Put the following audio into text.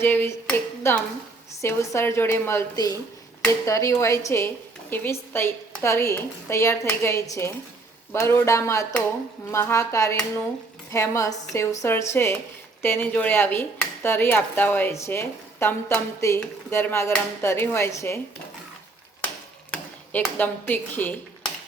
જેવી એકદમ સેવસળ જોડે મળતી જે તરી હોય છે એવી જ તરી તૈયાર થઈ ગઈ છે. બરોડામાં તો મહાકાળીનું ફેમસ સેવસળ છે, તેની જોડે આવી તરી આપતા હોય છે. તમતમતી ગરમા ગરમ તરી હોય છે, એકદમ તીખી.